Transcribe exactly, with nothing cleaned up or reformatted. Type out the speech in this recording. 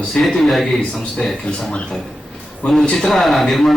ಸೇತುವೆಯಾಗಿ ಈ ಸಂಸ್ಥೆ ಕೆಲಸ ಮಾಡ್ತಾ ಇದೆ. ಒಂದು ಚಿತ್ರ ನಿರ್ಮಾಣ.